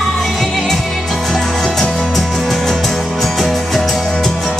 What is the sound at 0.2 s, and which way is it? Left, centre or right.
Music, centre.